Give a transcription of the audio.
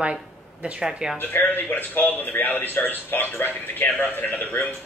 Like, distract y'all. Apparently what it's called when the reality stars talk directly to the camera in another room.